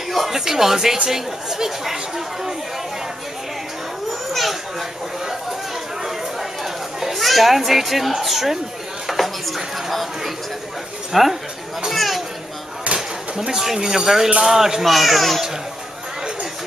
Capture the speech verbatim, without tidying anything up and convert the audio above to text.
Little one's eating sweet corn. Stan's eating shrimp. Mummy's drinking margarita. Huh? Mummy's drinking margarita. Mummy's drinking a very large margarita.